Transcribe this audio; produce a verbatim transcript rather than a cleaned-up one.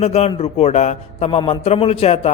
గాండ్రు కూడా తమ మంత్రముల చేత.